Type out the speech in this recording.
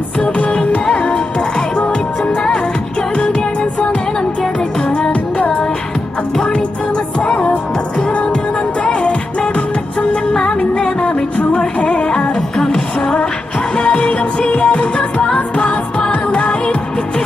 속으로 난 다 알고 있잖아. 결국에는 선을 넘게 될 거라는 걸. I'm warning to myself. 너 그러면 안 돼. 매분 매초 내 맘이 내 맘을 추월해. Out of control. 나를 감시하는 저 spot spot spotlight. 비출.